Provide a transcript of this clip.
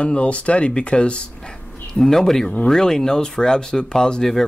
Little study because nobody really knows for absolute positive.